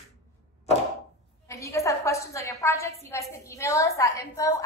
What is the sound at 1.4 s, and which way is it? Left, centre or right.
A woman's voice, centre.